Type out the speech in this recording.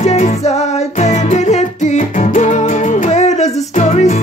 Dayside landed hip deep. Whoa, where does the story